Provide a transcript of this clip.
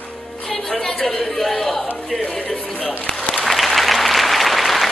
탈북자들을 위하여 함께 울겠습니다.